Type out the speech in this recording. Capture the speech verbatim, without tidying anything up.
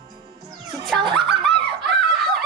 지창.